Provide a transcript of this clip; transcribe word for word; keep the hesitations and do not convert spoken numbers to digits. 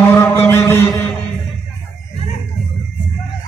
Muharram Committee.